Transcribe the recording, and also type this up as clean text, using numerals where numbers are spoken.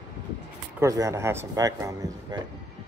Of course, we had to have some background music, right?